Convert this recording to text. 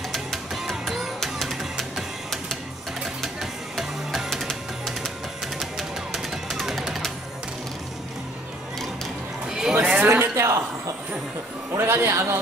お前普通にやったよ。俺がね、